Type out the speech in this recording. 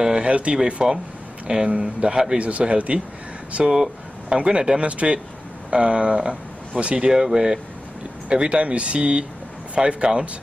A healthy waveform, and the heart rate is also healthy. So I'm going to demonstrate a procedure where every time you see 5 counts,